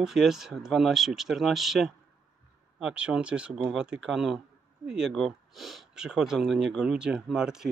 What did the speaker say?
Jest 12:14, a ksiądz jest sługą Watykanu i przychodzą do niego ludzie martwi.